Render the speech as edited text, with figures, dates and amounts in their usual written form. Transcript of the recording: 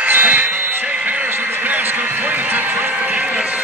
Shea Patterson's pass complete to Trent Davis.